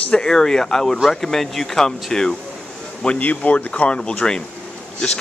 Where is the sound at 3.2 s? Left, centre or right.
Left.